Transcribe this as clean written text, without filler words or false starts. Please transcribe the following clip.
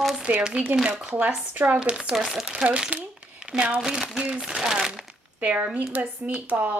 They are vegan, no cholesterol, good source of protein. Now we've used their meatless meatball.